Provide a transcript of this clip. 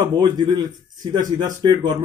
बोझ सीधा सीधा स्टेट गवर्नमेंट।